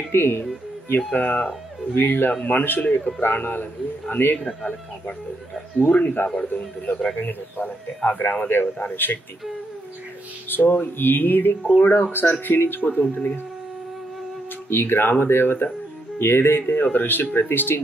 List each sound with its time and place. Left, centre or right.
0.1 s speech: left
0.8 s speech: left
5.8 s speech: left
7.2 s speech: left
7.6 s speech: left
8.2 s speech: left
10.5 s speech: left
11.8 s speech: left
12.1 s speech: left
14.7 s speech: left
16.2 s speech: left